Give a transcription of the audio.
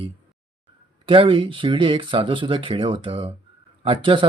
त्यावेळी शिर्डी एक साधंसुधं खेडं होतं. आजच्या.